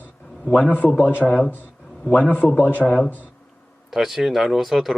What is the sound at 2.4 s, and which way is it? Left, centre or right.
Speech, left.